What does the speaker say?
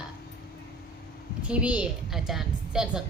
ทีวีอาจารย์แซนส